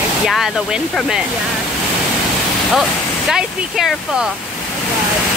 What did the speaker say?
Yeah, the wind from it. Yeah. Oh, guys, be careful.